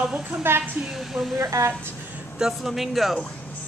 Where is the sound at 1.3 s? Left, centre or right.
Right.